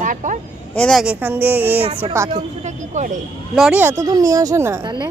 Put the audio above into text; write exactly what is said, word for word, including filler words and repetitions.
তারপর এ দেখ, এখান দিয়ে এ এসছে পাখি। অংশটা কি করে? লরি এত দূর নিয়ে আসে না। তাহলে?